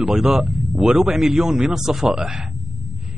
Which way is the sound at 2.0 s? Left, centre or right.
Right.